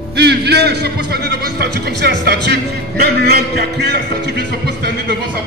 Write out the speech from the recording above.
Il vient se prosterner devant une statue comme si la statue, même l'homme qui a créé la statue vient se prosterner devant sa.